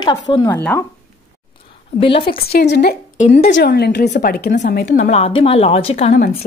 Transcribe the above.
ടഫൊന്നുമല്ല. Bill of എക്സ്ചേഞ്ചിന്റെ എന്ത് journal entries പഠിക്കുന്ന സമയത്തും നമ്മൾ ആദ്യം ആ ലോജിക്കാണ്.